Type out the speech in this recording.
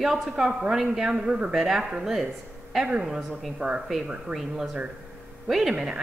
We all took off running down the riverbed after Liz. Everyone was looking for our favorite green lizard. Wait a minute,